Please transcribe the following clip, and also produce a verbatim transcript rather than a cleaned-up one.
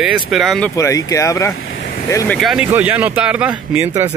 Esperando por ahí que abra el mecánico, ya no tarda. Mientras